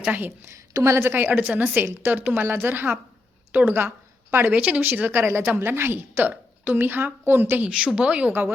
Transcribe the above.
आहे. तुम्हाला जर काही अडचण असेल तर तुम्हाला जर हा तोडगा पाडव्याच्या दिवशी जर करायला जमला नाही तर तुम्ही हा कोणत्याही शुभ योगावर.